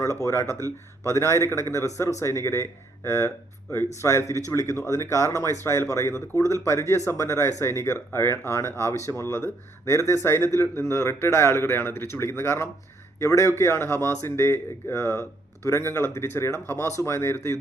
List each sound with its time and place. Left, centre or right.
0.0 s speech: left
0.6 s speech: right
1.1 s speech: left